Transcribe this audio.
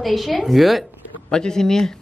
Good. Baca sini.